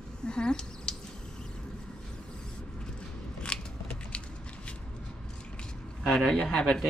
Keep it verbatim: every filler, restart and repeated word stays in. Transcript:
Uh-huh. Uh, you have a.